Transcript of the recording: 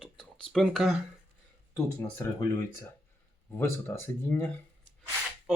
Тут от спинка. Тут у нас регулюється висота сидіння.